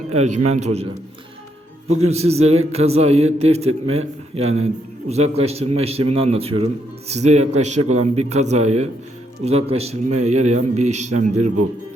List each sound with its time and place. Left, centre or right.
0.1 s a man's voice: right
2.0 s a man's voice: right